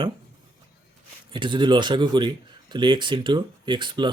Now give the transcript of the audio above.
এটা যদি লসাগু করি, তাহলে x into x plus.